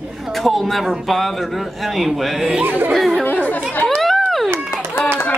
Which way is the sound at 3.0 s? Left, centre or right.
Centre.